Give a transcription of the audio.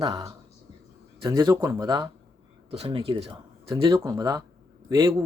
전제 조건은 뭐다? 또 설명이 길어져. 전제 조건은 뭐다? 외국.